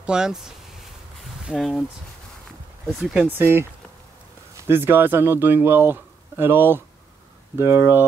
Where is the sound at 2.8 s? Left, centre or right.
Centre.